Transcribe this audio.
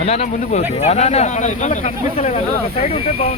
అన్నా, ముందుకు పోవద్దు అన్నా. కనిపిస్తలేదు, ఒక సైడ్ ఉంటే బాగుంటుంది.